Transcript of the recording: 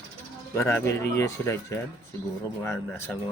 Marami rin yan sila dyan. Siguro mga nasa mga